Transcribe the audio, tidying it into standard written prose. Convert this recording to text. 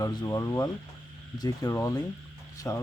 George Orwell, J.K. Rowling, Charles.